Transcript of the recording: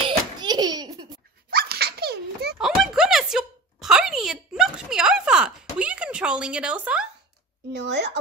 What happened? Oh my goodness, your pony, it knocked me over. Were you controlling it, Elsa? No.